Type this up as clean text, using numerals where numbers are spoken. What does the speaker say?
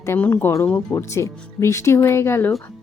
তেমন গরমও পড়ছে। বৃষ্টি হয়ে গেল।